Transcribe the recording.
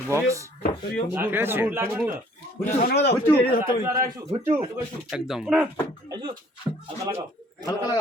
Box, ঠিক আছে, একদম।